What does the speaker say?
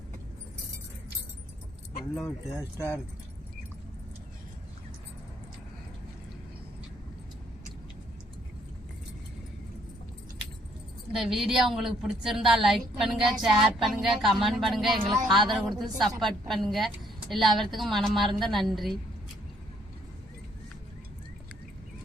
நல்ல ஒரு டேஸ்ட்டாக இருக்குது. இந்த வீடியோ உங்களுக்கு பிடிச்சிருந்தா லைக் பண்ணுங்க, ஷேர் பண்ணுங்க, கமெண்ட் பண்ணுங்க. எங்களுக்கு ஆதரவு கொடுத்து சப்போர்ட் பண்ணுங்க. எல்லாத்துக்கும் மனமார்ந்த நன்றி.